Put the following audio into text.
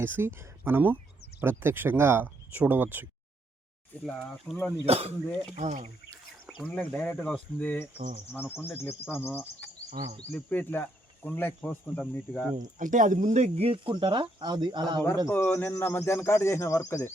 అనేసి మనము ప్రత్యక్షంగా చూడవచ్చు. ఇట్లా కుండలో నుంచి వస్తుంది, కుండలోకి డైరెక్ట్గా వస్తుంది. మనం కుండ ఇట్లా ఇప్పుతాము, ఇట్లా ఇప్పి ఇట్లా కుండలోకి పోసుకుంటాం నీట్గా. అంటే అది ముందే గీక్కుంటారా? అది అలా వర్క్ నిన్న మధ్యాహ్నం కాడ చేసిన వర్క్ అది.